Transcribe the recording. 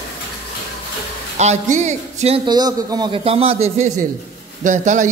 Aquí siento yo que como que está más difícil. Donde está la